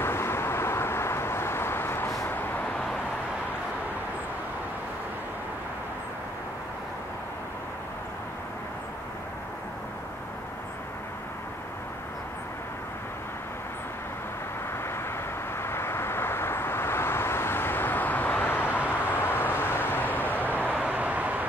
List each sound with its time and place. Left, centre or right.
0.0 s vehicle: left
15.6 s vehicle: left
20.7 s vehicle: centre